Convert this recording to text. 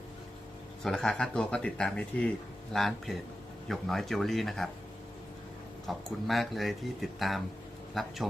ส่วนราคาค่าตัวก็ติดตามได้ที่ร้านเพจหยกน้อยจิวเวลรี่นะครับ ขอบคุณมากเลยที่ติดตามรับชม